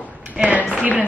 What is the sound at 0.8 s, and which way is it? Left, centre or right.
Speech, right.